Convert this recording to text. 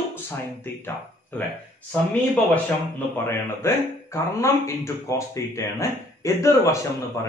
Sine theta, അല്ലെ? സമീപവശം എന്ന് പറയുന്നത് കർണം ഇൻറ്റു കോസ് തീറ്റയാണ്. എതിർവശം എന്ന് പറയുന്നത്.